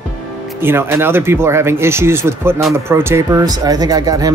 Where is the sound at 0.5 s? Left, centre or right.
Centre.